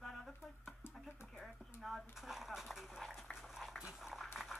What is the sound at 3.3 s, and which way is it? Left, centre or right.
Dog, centre.